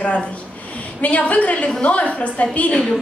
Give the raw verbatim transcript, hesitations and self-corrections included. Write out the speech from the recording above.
Меня выкрали вновь, растопили.